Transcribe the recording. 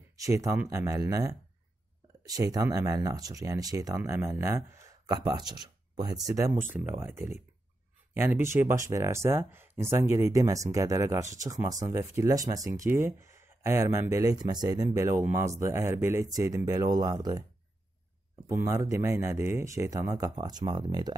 Şeytanın əməlini açır. Yəni şeytanın əməlinə qapı açır. Bu hədisi də Muslim rəvayət eləyib. Yəni bir şey baş verərsə, insan gərək deməsin, qədərə qarşı çıxmasın və fikirləşməsin ki, əgər mən belə etməsəydim, belə olmazdı, əgər belə etsəydim, belə olardı. Bunları demək nədir? Şeytana qapı açmaq deməkdir.